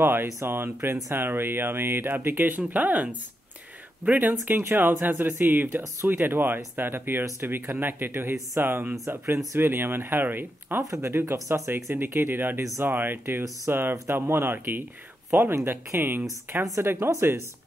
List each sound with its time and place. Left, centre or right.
0.0 s speech: right
10.8 s speech: right